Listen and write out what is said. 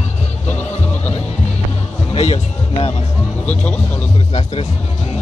¿Todos son de Monterrey? Ellos, nada más. ¿Los dos chavos o los tres? Las tres.